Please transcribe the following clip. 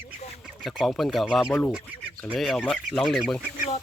เจ้าของเพิ่นก็ว่าบ่รู้ก็เลยเอามาลองเลี้ยงเบิ่ง